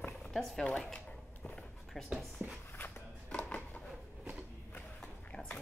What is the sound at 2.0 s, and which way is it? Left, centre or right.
Speech, centre.